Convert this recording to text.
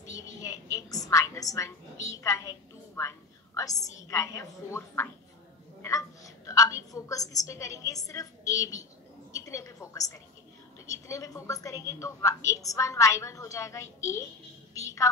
दी हुई है x -1, B का है 2 1 और C का है 4 5, है ना। तो अभी फोकस किस पे करेंगे, सिर्फ ए बी इतने पे फोकस करेंगे। तो इतने पे फोकस करेंगे तो x1 y1 हो जाएगा ए, बी का।